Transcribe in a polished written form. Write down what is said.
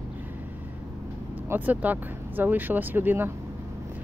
Оце так залишилась людина.